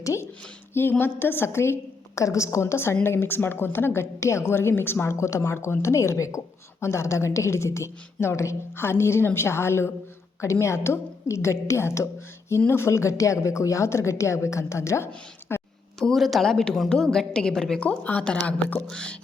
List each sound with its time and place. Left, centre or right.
0.0 s a sound: left
0.7 s a woman's voice: left
16.0 s a woman's voice: centre